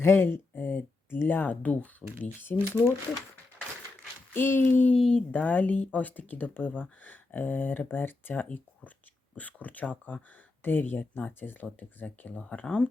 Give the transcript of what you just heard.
Гель для душу 8 злотих. І далі ось такі до пива реберця і з курчака 19 злотих за кілограм.